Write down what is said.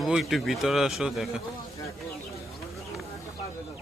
একটু ভিতরে আসো দেখা।